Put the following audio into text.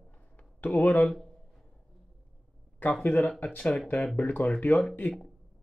तो ओवरऑल काफ़ी ज़्यादा अच्छा लगता है बिल्ड क्वालिटी और एक।